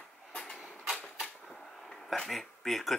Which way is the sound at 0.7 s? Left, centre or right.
Centre.